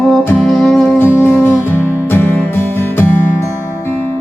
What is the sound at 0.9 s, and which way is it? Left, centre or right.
Music, left.